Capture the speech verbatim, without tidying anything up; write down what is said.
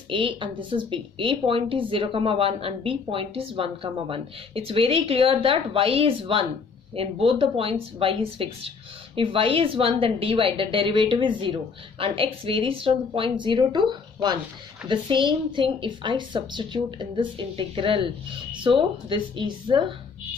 A and this is B. A point is zero comma one and B point is one comma one. It's very clear that y is one. In both the points y is fixed. If y is one, then dy, the derivative is zero, and x varies from the point zero to one. The same thing if I substitute in this integral. So this is the